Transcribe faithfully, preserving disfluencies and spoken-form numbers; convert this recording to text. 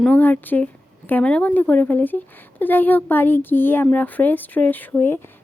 ঘাটছে, ক্যামেরাবন্দি করে ফেলেছি। তো যাই হোক, বাড়ি গিয়ে আমরা ফ্রেশ ট্রেশ হয়ে।